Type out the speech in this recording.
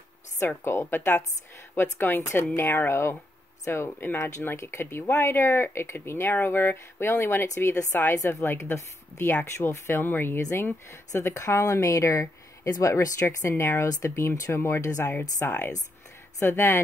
circle, but that's what's going to narrow. So imagine like it could be wider, it could be narrower. We only want it to be the size of like the actual film we're using. So the collimator is what restricts and narrows the beam to a more desired size. So then